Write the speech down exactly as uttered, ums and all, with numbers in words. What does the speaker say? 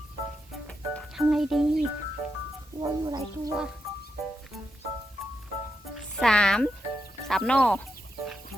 ทำไงดี วัวอยู่หลายตัว สาม สามหน่อ